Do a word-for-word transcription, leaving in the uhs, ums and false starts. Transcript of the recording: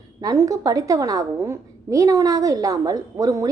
நன்கு படித்தவனாகவும் மீனவனாக இல்லாமல் ஒரு முனி.